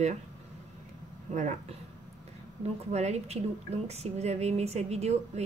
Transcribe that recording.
Voilà. Donc voilà les petits loups. Donc si vous avez aimé cette vidéo, veuillez